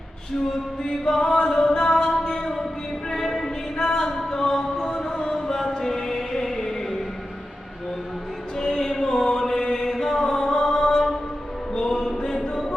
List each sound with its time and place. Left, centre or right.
1.0 s music: centre
2.3 s a sound: centre
3.1 s music: centre
3.4 s a sound: centre
4.3 s music: centre
8.5 s music: centre
9.6 s chant: left
9.8 s mantra: centre
11.7 s a sound: centre